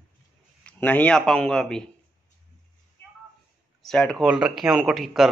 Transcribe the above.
नहीं आ पाऊंगा अभी, सेट खोल रखे हैं उनको ठीक कर।